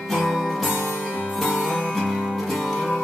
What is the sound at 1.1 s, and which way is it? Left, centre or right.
Music, left.